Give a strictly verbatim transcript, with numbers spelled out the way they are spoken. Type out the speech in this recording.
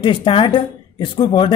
Start school for the.